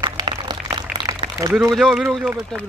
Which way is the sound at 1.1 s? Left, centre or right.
Right.